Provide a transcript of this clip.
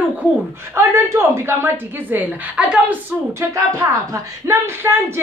Olukhulu olwentombi kaMadikizela akamsuthu ekaphapha namhlanje.